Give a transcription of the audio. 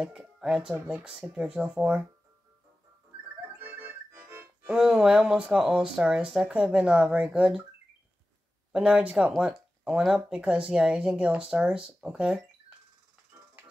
Like, I had to, like, skip the original four. Ooh, I almost got all stars. That could have been very good. But now I just got one up because, yeah, I didn't get all stars. Okay.